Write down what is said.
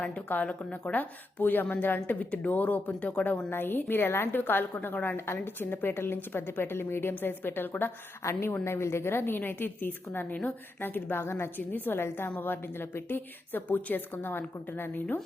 అలాంటివి కావాలనుకున్నా కూడా పూజా మందిరాలు అంటే with door open తో కూడా ఉన్నాయి. మీరు ఎలాంటివి కావాలనుకున్నా కూడా అలాంటి చిన్న పీటల నుంచి పెద్ద పీటలు, మీడియం సైజ్ పీటలు కూడా అన్ని ఉన్నాయి వీళ్ళ దగ్గర. నేనైతే ఇది తీసుకున్నాను. నాకు ఇది బాగా నచ్చింది. సో లలిత అమ్మవారిని ఇందులో పెట్టి సో పూజ చేసుకుందాం అనుకుంటున్నాను నేను.